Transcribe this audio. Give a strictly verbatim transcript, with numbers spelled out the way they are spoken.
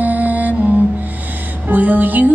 Will you?